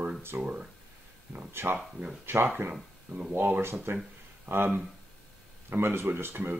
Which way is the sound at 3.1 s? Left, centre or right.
Right.